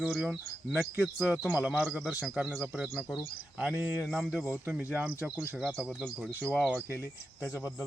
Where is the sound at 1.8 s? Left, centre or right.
Centre.